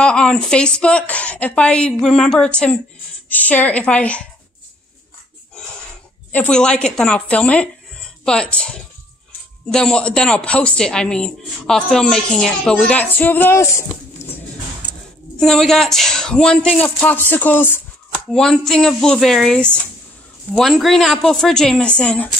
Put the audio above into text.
On Facebook, if I remember to share, if we like it, then I'll film it. But then I'll post it. I mean, I'll film making it. But we got two of those. And then we got one thing of popsicles, one thing of blueberries, one green apple for Jameson.